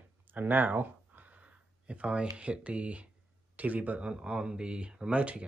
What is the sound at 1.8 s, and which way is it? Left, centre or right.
Speech, right.